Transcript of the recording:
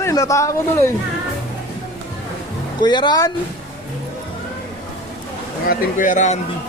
Ay, natakot tuloy. Kuya Ran! Ang ating Kuya Randy.